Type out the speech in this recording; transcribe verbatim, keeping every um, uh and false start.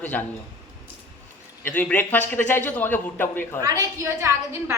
জানিও যে তুমি ব্রেকফাস্ট খেতে চাইছো, তোমাকে ভুট্টা পুড়িয়ে খাওয়া। আরে কি হয়েছে, আগের দিন।